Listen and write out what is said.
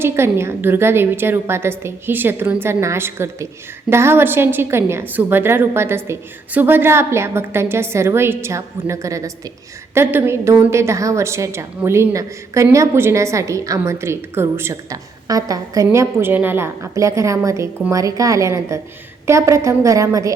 कन्या दुर्गादेवीच्या रूपात असते, ही शत्रूंचा नाश करते. 10 वर्षांची कन्या सुभद्रा रूपात असते. सुभद्रा आपल्या भक्तांच्या सर्व इच्छा पूर्ण करत असते. तर तुम्ही 2 ते 10 वर्षांच्या मुलींना कन्यापूजनासाठी आमंत्रित करू शकता. आता कन्यापूजनाला आपल्या घरामध्ये कुमारिका आल्यानंतर त्या प्रथम घरामध्ये.